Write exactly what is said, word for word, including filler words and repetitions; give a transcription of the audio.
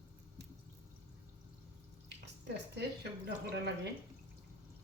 আস্তে আস্তে সবগুলো করা লাগে।